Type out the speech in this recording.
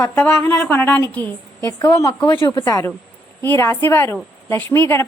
కొత్త వాహనాలు కొనడానికి ఎక్కువ మక్కువ చూపుతారు. ఈ రాశివారు లక్ష్మీ గణప.